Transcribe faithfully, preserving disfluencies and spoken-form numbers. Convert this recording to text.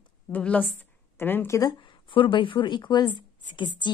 ب plus. تمام كده؟ four by four equals sixteen.